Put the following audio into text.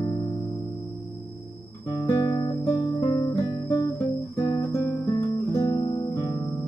(no speech)